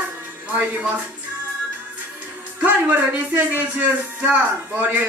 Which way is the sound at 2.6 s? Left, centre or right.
Right.